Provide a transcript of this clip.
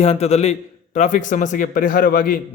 ಹಂತದಲ್ಲಿ ಟ್ರಾಫಿಕ್ ಸಮಸ್ಯೆಗೆ ಪರಿಹಾರವಾಗಿ.